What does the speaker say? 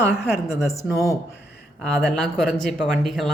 அழகாக இருந்தது அந்த ஸ்னோ. அதெல்லாம் குறைஞ்சி இப்போ வண்டிகள்லாம்.